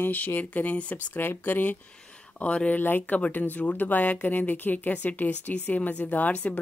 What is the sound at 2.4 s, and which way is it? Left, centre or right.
Speech, left.